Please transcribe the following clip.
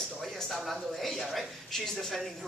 Ella está hablando de ella, right? She's defending her.